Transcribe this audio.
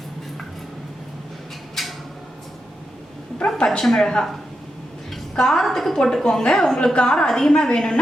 அப்புறம் பச்சை மிளகாய் காரத்துக்கு போட்டுக்கோங்க. உங்களுக்கு காரம் அதிகமாக வேணும்னா.